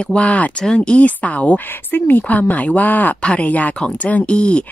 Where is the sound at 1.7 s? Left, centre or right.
Left.